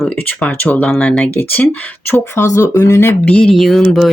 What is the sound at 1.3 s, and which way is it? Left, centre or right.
Speech, left.